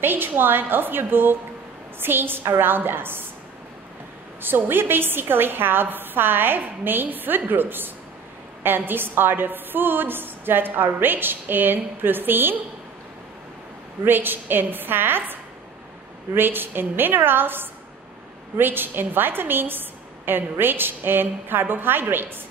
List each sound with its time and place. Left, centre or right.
0.0 s a woman's voice: right
4.4 s a woman's voice: right
14.0 s a woman's voice: right
16.3 s a woman's voice: right